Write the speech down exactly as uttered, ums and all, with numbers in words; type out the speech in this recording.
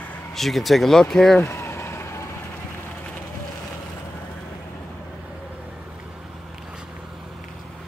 As you can take a look here.